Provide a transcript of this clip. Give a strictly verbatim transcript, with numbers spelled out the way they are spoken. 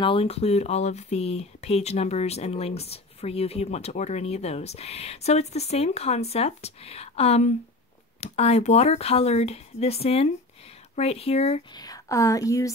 I'll include all of the page numbers and links for you if you want to order any of those. So it's the same concept. Um, I watercolored this in right here, uh, using